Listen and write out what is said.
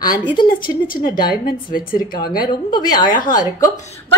And இதில் சின்ன சின்ன டைமண்ட்ஸ் வச்சிருக்காங்க. ரொம்பவே அழகா இருக்கும்.